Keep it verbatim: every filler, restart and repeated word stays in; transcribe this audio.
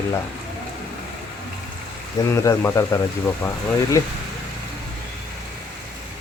ಇಲ್ಲ. ಏನಂದರೆ ಅದು ಮಾತಾಡ್ತಾರೆ ಅಜ್ಜಿ ಪಾಪ. ಇರಲಿ.